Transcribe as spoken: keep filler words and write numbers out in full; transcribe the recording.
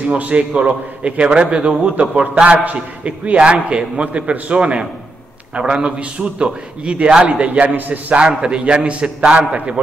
Secolo e che avrebbe dovuto portarci, e qui anche molte persone avranno vissuto gli ideali degli anni sessanta, degli anni settanta, che